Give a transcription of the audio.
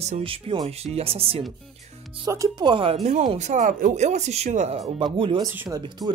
São espiões e assassino. Só que, porra, meu irmão, sei lá, eu assistindo o bagulho, eu assistindo a abertura,